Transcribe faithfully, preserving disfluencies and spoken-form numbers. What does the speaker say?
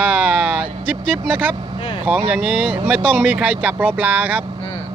จิบจิบนะครับ ของอย่างนี้ไม่ต้องมีใครจับปลาปลาครับ